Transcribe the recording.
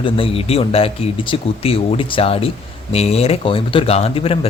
നിന്ന് ഇടി ഉണ്ടാക്കി ഇടിച്ച് കുത്തി ഓടിച്ചാടി നേരെ കോയമ്പത്തൂർ ഗാന്ധിപുരം ബസ്.